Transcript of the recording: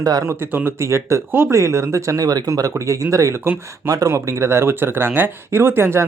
698 ஹூப்ளியிலிருந்து சென்னை வரைக்கும் வரக்கூடிய இந்த ரயிலுக்கும் மாற்றம் அப்படிங்கிறத அறிவிச்சிருக்கிறாங்க. 25ஆம்